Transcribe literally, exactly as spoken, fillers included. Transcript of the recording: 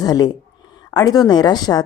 झाले आणि तो नैराश्यात.